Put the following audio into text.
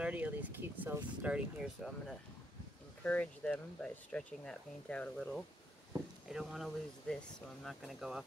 Already all these cute cells starting here, so I'm going to encourage them by stretching that paint out a little. I don't want to lose this, so I'm not going to go off.